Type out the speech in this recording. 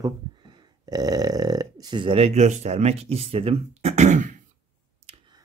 Yapıp sizlere göstermek istedim.